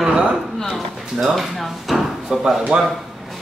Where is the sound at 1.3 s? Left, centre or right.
Centre.